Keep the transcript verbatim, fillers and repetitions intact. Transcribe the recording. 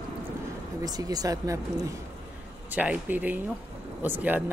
अब इसी के साथ मैं अपनी चाय पी रही हूँ, उसके बाद मैं।